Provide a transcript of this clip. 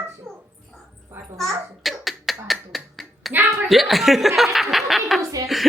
પાટો મારશે. પાટો. ના પણ કીધું છે.